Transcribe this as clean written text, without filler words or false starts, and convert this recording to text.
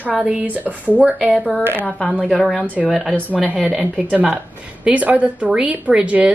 Try these forever, and I finally got around to it. I just went ahead and picked them up. These are the Three Bridges.